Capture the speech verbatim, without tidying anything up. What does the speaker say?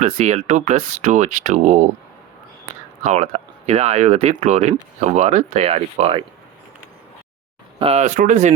Plus Cl two plus two H two O. அவ்வளோதான். இதான் ஆய்வகத்தில் குளோரின் எவ்வாறு தயாரிப்பாய். ஸ்டூடெண்ட்ஸ்.